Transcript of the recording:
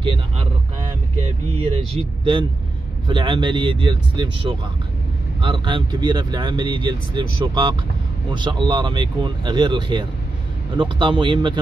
كاينه أرقام كبيرة جدا في العملية ديال تسليم الشقق، أرقام كبيرة في العملية ديال تسليم الشقق، وان شاء الله راه ما يكون غير الخير. نقطة مهمة.